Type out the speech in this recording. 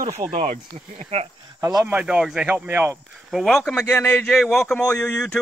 Beautiful dogs. I love my dogs. They help me out. But welcome again, AJ. Welcome all you YouTube.